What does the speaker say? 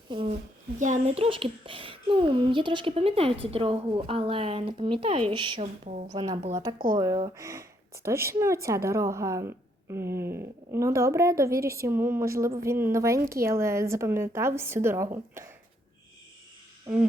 Я не трошки, ну, я трошки пам'ятаю цю дорогу, але не пам'ятаю, щоб вона була такою. Це точно ця дорога? Ну, добре, довірюсь йому, можливо, він новенький, але запам'ятав всю дорогу.